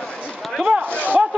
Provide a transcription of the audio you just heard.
Come on!